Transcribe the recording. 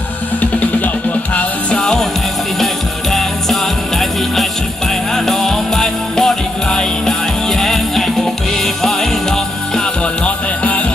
อยากว่าหาเสาแห่งที่ให้เธอแดงสันได้ที่ไอฉันไปหาดอกไปพอได้ไกลได้แย้งไอ้พวกปีไพ่ดอกถ้าบ่ลอแต่หา